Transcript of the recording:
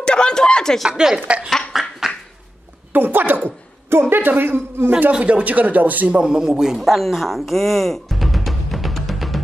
Tabantu ate kideeta. Tonkwatako. Tondeeta mitafu gya bukikano gya busimba mu bwenyi. Bannange.